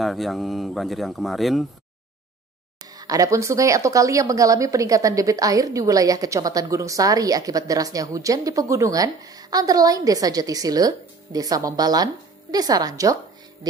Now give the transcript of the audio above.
Yang banjir yang kemarin. Adapun sungai atau kali yang mengalami peningkatan debit air di wilayah Kecamatan Gunung Sari akibat derasnya hujan di pegunungan, antara lain Desa Jatisile, Desa Mambalan, Desa Ranjok,